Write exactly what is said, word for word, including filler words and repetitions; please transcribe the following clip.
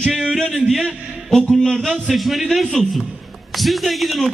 Öğrenin diye okullarda seçmeli ders olsun. Siz de gidin.